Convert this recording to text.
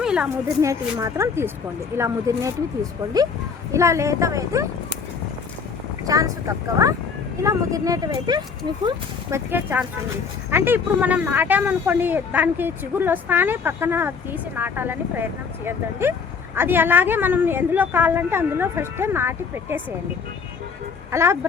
ఇలా ముదిరినేటివి మాత్రం తీసుకోండి. ఇలా ముదిరినేటివి తీసుకోండి. ఇలా లేతవైతే ఛాన్స్ తక్కువ, ఇలా ముదిరినేటివి అయితే మీకు బతికే ఛాన్స్ ఉంది. అంటే ఇప్పుడు మనం నాటామనుకోండి, దానికి చిగుర్లు వస్తానే పక్కన తీసి నాటాలని ప్రయత్నం చేయొద్దండి. అది అలాగే మనం ఎందులో కావాలంటే అందులో ఫస్ట్ నాటి పెట్టేసేయండి. అలా.